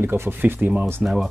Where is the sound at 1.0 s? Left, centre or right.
Right.